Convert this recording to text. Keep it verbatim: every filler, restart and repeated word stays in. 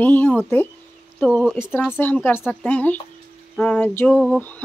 नहीं होते, तो इस तरह से हम कर सकते हैं। जो।